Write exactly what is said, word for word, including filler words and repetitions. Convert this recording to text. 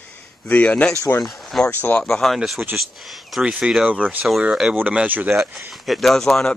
The uh, next one marks the lot behind us, which is three feet over, so we were able to measure that. It does line up.